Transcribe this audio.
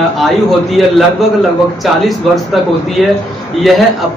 आयु होती है लगभग 40 वर्ष तक होती है। यह।